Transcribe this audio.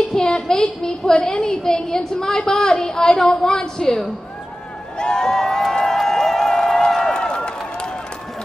Can't make me put anything into my body I don't want to.